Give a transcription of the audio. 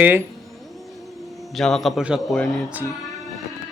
জামা কাপড় সব পরে নিয়েছি।